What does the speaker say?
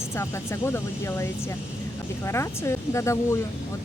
В конце года вы делаете декларацию годовую. Вот.